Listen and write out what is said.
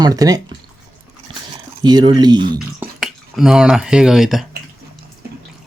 ಮಾಡ್ತೀನಿ. ಈರುಳ್ಳಿ ನೋಡೋಣ ಹೇಗಾಗೈತೆ.